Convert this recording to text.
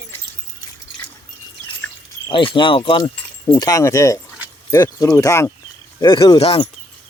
ไป ย่างออกก่อน ฮู้ทางแท้ เออ คือรู้ทาง เออ คือรู้ทาง